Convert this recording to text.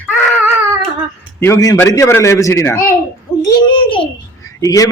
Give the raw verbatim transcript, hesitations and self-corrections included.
ಇವಾಗ ನೀನು ಬರೀತೀಯ, ಬರಲ್ಲ A B C ಡಿನ? ಈಗ ಎ.